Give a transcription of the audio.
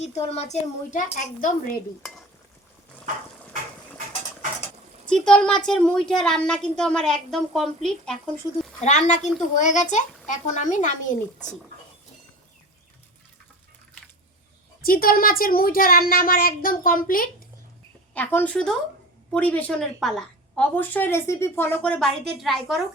চিতল মাছের মুইঠা একদম রেডি। চিতল মাছের মুইঠা রান্না কিন্তু আমার একদম কমপ্লিট। এখন শুধু রান্না কিন্তু হয়ে গেছে, এখন আমি নামিয়ে নিচ্ছি। চিতল মাছের মুইঠা রান্না আমার একদম কমপ্লিট। এখন শুধু পরিবেশনের পালা। অবশ্যই রেসিপি ফলো করে বাড়িতে ট্রাই করো।